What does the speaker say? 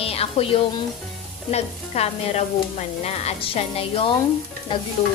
Ako yung nag-camera woman na at siya na yung nagluto.